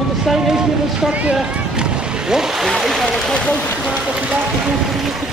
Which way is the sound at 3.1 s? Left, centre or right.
Centre.